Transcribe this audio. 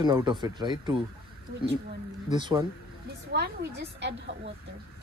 Out of it, right? To Which one? This one? This one we just add hot water.